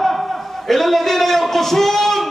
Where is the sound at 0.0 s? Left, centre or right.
Centre.